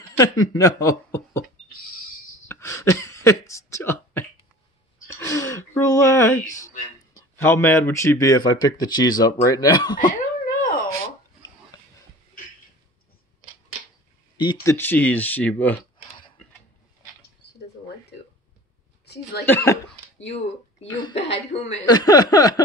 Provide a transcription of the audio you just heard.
No. It's time. Relax. How mad would she be if I picked the cheese up right now? I don't know. Eat the cheese, Sheba. She doesn't want to. She's like, you bad human.